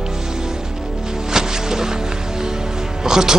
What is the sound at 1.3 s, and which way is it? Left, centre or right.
Music, centre.